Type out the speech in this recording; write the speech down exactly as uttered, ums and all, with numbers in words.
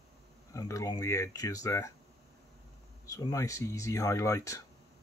and along the edges there. So nice easy highlight.